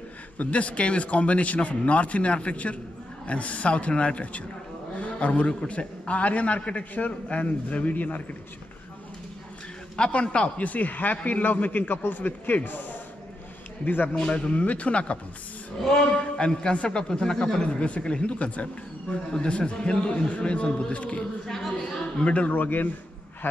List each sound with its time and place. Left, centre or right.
0.4 s a man's voice: left
9.9 s a man's voice: left
14.1 s a man's voice: left
16.9 s a man's voice: centre
21.5 s a woman's voice: centre
22.2 s a man's voice: left
23.4 s a man's voice: left